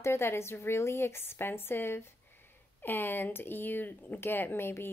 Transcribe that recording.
There that is really expensive and you get maybe